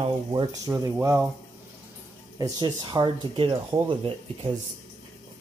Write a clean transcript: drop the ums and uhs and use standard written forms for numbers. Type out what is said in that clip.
Works really well. It's just hard to get a hold of it because